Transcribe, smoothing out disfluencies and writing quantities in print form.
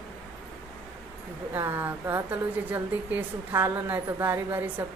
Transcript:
आ कहत लोग जे जल्दी केस उठा लो, नहीं तो बारी बारी सब।